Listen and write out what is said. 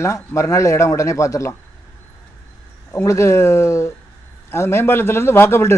மறுநாள் இடம் உடனே பார்த்துடலாம். உங்களுக்கு அந்த மேம்பாலத்துலேருந்து வாக்கபிள்.